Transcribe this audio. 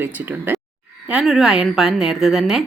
വെച്ചിട്ടുണ്ട്. ഞാനൊരു iron pan നേരത്തെ തന്നെ.